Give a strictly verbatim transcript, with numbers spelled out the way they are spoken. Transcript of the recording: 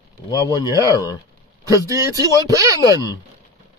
Why wasn't you hiring? Because D A T wasn't paying nothing.